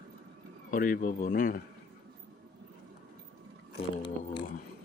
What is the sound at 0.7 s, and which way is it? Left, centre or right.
Speech, left.